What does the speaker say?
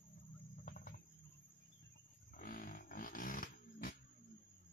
(no speech)